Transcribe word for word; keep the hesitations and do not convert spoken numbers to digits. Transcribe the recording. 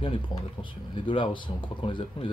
Bien les prendre, attention. Les dollars aussi, on croit qu'on les a pris, on les a.